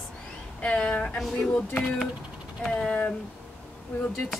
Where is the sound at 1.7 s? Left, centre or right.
Left.